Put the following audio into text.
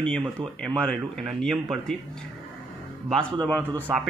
નિયમ હતો એમાં રહેલું, એના નિયમ પરથી બાષ્પ દબાણ થતો સાપેક્ષ.